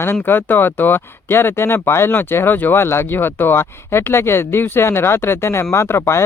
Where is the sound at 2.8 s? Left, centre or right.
Left.